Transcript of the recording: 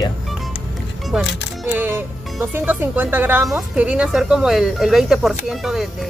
Bueno, 250 gramos, que viene a ser como el 20% de